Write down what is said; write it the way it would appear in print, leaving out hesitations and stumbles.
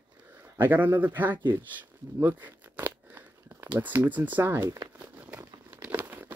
I got another package. Look. Let's see what's inside.